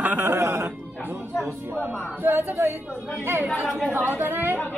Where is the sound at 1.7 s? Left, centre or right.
Right.